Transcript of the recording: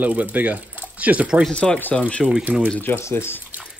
Little bit bigger. It's just a prototype, so I'm sure we can always adjust this.